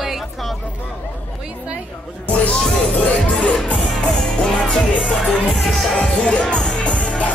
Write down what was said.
What you say? Where they shoot at? Where they do that? Where my two that? Fuck with me, get shot like who that?